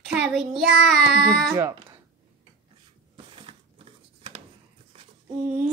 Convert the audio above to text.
Karunya. Good job.